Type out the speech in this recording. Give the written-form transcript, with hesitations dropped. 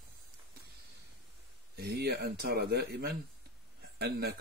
هي أن ترى دائما أنك.